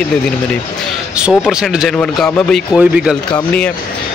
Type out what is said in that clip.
कितने दिन में नहीं। 100% जेन्युइन काम है भाई, कोई भी गलत काम नहीं है।